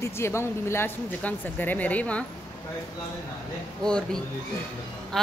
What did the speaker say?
जी है, बाहूँ भी मिलासूं जका सब घरे में रेवां। और भी।